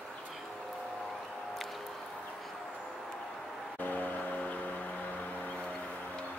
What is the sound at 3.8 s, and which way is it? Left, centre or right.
Vehicle, left.